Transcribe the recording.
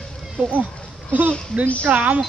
Ito ah. Dun ka mo.